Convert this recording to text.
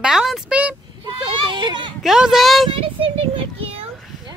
Balance beam? It's so big. Go, Zay. The same thing with you.